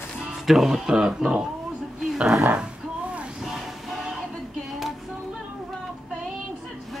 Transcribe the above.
Still with the little...